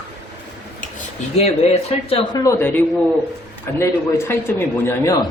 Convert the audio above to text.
이게 왜 살짝 흘러내리고 안 내리고의 차이점이 뭐냐면,